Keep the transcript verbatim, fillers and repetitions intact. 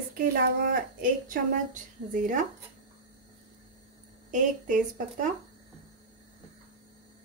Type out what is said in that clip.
इसके अलावा एक चम्मच ज़ीरा, एक तेज़पत्ता।